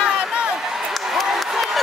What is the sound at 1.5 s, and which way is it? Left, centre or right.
Crowd, centre.